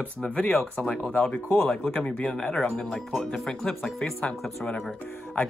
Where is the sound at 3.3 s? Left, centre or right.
Centre.